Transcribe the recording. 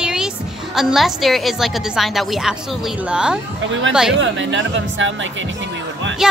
Series, unless there is like a design that we absolutely love. But we went through them and none of them sound like anything we would want. Yeah,